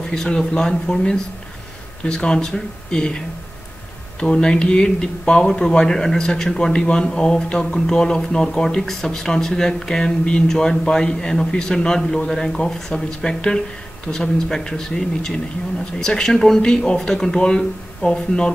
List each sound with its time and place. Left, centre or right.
0.1 s speech: centre